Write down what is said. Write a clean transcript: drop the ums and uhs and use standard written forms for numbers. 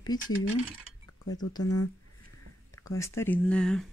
Купить ее. Какая тут она такая старинная.